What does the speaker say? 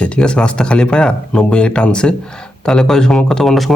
ঠিক আছে, রাস্তা খালি পায়া 90 টানছে, তাহলে কয় সময়, কত ঘন্টা সময়?